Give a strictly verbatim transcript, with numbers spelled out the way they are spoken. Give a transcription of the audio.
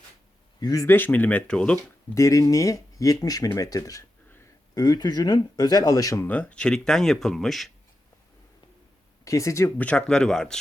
yüz beş milimetre olup derinliği yetmiş milimetredir. Öğütücünün özel alaşımlı çelikten yapılmış kesici bıçakları vardır.